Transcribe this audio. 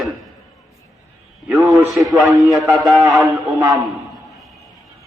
ইউশিকু আন ইয়াতাদাআল উমাম।